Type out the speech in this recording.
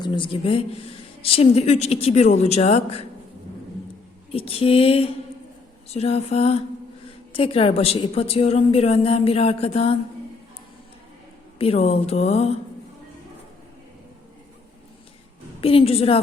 Gördüğünüz gibi. Şimdi 3 2 1 olacak. 2 zürafa. Tekrar başı ip atıyorum. Bir önden bir arkadan. 1 oldu. Birinci zürafa.